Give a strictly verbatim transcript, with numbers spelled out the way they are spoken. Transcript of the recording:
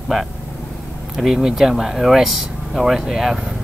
បាទរៀងវាអញ្ចឹងបាទ R S R S A F។